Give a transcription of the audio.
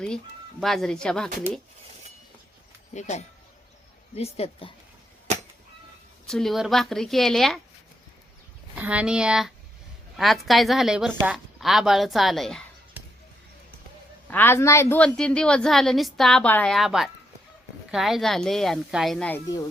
बाजरीच्या भाकरी. हे काय दिसतात का? चुलीवर भाकरी केल्या. आणि आज काय झालंय बरं का, आबाळच आलंय. आज नाही, 2-3 दिवस झालं नुसतं आबाळ आहे आबाळ. काय झालंय आणि काय नाही देव.